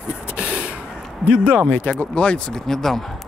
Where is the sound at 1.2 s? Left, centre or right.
Centre.